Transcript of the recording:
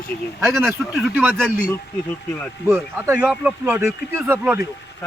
आहे का नाही? सुट्टी सुट्टी माती झाली. सुट्टी सुट्टी माती. बर, आता ह्यो आपला प्लॉट आहे, किती दिवसाचा प्लॉट आहे ह्यो?